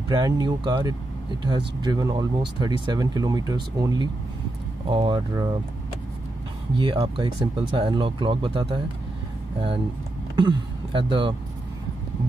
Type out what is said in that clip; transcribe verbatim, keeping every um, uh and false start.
Brand new car, it it has driven almost thirty seven kilometers only. और ये आपका एक सिंपल सा एनालॉग क्लॉक बताता है and at the.